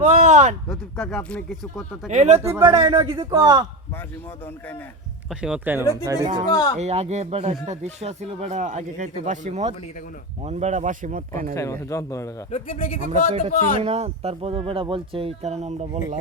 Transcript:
কোন লতিফ কাকা, আপনি কিছু কথা এই লতিফ বেটা, এনো কিছু ক। বাসি মদন কাইনা। বাসি মদ খাই না। লতিফ কিছু ক। এই আগে বেড়া একটা দৃশ্য ছিল, বেড়া আগে খাইতো বাসি মদ, অন বেড়া বাসি মদ খায় না। খাই না, যন্ত্রণা টাকা। লতিফ রে কিছু ক। আমরা তো এটা চিনি না, তারপরে বেড়া বলছে, এই কারণে আমরা বললাম।